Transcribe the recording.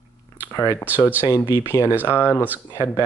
All right, so it's saying VPN is on. Let's head back.